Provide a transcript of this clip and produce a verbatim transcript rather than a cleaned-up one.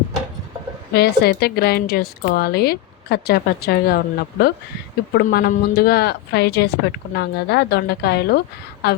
వేసి అయితే గ్రైండ్ చేసుకోవాలి కచ్చా పచ్చాగా ఉన్నప్పుడు. ఇప్పుడు మనం ముందుగా ఫ్రై చేసి పెట్టుకున్నాం కదా దొండకాయలు, అవి.